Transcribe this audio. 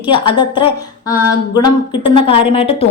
അതത്ര ഗുണം കിട്ടുന്ന കാര്യമായിട്ട്.